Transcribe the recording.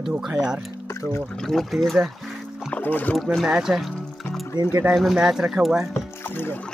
धोखा यार, तो धूप तेज़ है, तो धूप में मैच है, दिन के टाइम में मैच रखा हुआ है, ठीक है।